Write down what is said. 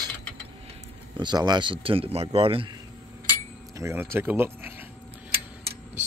Since I last attended my garden, we're going to take a look.